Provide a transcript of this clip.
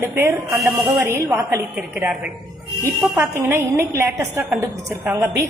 பேர் அந்த முகவரியில் வாக்களித்திருக்கிறார்கள். இப்போ பார்த்தீங்கன்னா இன்னைக்கு லேட்டஸ்டாக கண்டுபிடிச்சிருக்காங்க.